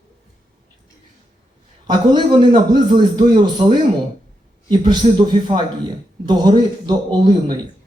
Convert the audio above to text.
А коли вони наблизились до Єрусалиму і прийшли до Віфагії, до гори до Оливної.